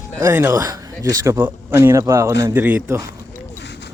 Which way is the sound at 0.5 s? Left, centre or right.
Right.